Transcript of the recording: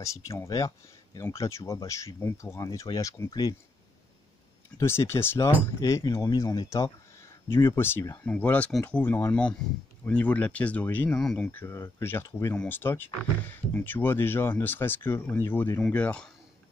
Récipient en verre. Et donc là, tu vois, je suis bon pour un nettoyage complet de ces pièces-là et une remise en état du mieux possible. Donc voilà ce qu'on trouve normalement au niveau de la pièce d'origine, hein, donc, que j'ai retrouvé dans mon stock. Donc tu vois déjà, ne serait-ce qu'au niveau des longueurs.